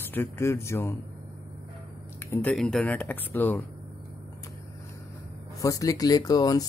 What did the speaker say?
Restricted zone in the Internet Explorer. Firstly, click on.